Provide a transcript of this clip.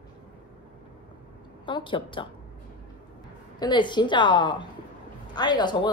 너무 귀엽죠? 근데 진짜 아이가 저보다